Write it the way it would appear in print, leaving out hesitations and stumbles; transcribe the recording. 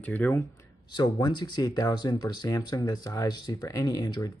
To do. So 168,000 for Samsung, that's the highest you see for any Android.